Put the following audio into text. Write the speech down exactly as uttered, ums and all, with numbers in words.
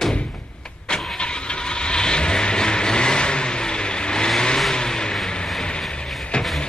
(no speech)